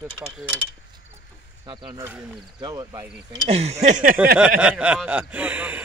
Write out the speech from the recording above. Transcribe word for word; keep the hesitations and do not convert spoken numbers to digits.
This fucker is. Not that I'm ever going to do it by anything. Ain't a monster truck on.